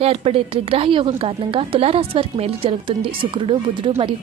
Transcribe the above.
ఏర్పడే త్రిగ్రహ యోగం కారణంగా తులారాశి వారికి మేలు జరుగుతుంది. శుక్రుడు, బుధుడు మరియు